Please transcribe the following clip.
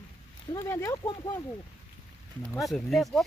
Se não vender, eu como com angu. Não, você vende. Pegou.